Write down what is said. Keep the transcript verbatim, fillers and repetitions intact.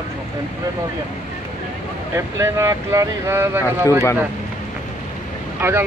En pleno día, en plena claridad, Arte urbano. Haga.